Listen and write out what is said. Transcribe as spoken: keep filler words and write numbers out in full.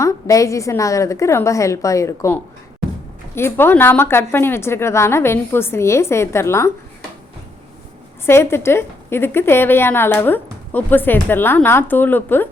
Digestion ஆகிறதுக்கு ரொம்ப ஹெல்ப்பாக இருக்கும். இப்போது நாம் கட் பண்ணி வச்சுருக்கிறதான வெண்பூசணியை சேர்த்துடலாம். சேர்த்துட்டு இதுக்கு தேவையான அளவு உப்பு சேர்த்துடலாம். நான் தூள் உப்பு.